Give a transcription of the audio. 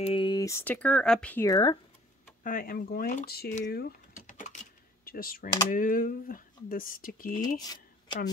A sticker up here. I am going to just remove the sticky from